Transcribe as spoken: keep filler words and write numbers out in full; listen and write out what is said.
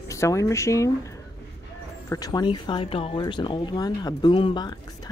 Sewing machine for twenty-five dollars, an old one, a boom box type.